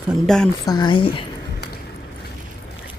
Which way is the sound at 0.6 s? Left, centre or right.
Centre.